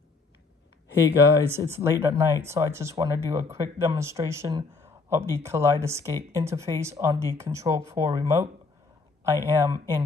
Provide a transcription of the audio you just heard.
Hey guys, it's late at night, so I just want to do a quick demonstration of the Kaleidescape interface on the Control 4 remote. I am in